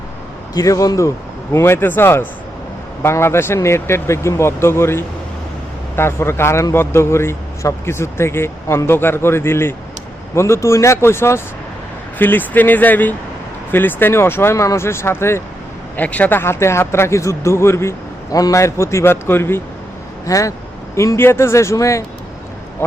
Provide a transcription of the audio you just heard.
কিরে বন্ধু, ঘুমাইতেছস? বাংলাদেশের নেট টেট বেগিন বন্ধ করি, তারপরে কারেন্ট বন্ধ করি, সব কিছুর থেকে অন্ধকার করে দিলি। বন্ধু, তুই না কইছস ফিলিস্তিনি যাবি, ফিলিস্তিনি অসহায় মানুষের সাথে একসাথে হাতে হাত রাখি যুদ্ধ করবি, অন্যায়ের প্রতিবাদ করবি। হ্যাঁ, ইন্ডিয়াতে যে সময়।